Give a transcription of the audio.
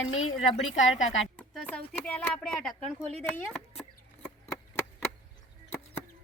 એની રબડી કાઢ. તો સૌથી પહેલાં આપણે આ ઢક્કણ ખોલી દઈએ.